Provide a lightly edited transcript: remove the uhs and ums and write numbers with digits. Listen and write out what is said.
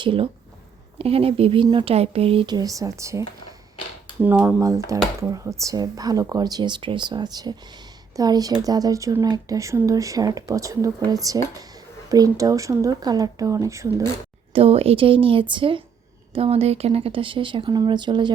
ছিল। এখানে বিভিন্ন টাইপেরই ড্রেস আছে, নর্মাল, তারপর হচ্ছে ভালো গর্জিয়াস ড্রেসও আছে। তো আরিশের দাদার জন্য একটা সুন্দর শার্ট পছন্দ করেছে, প্রিন্টটাও সুন্দর, কালারটাও অনেক সুন্দর, তো এটাই নিয়েছে। তো আমাদের কেনাকাটা শেষ, এখন আমরা চলে যাব।